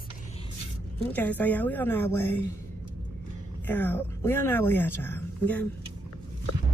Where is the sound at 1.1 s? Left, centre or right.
Centre.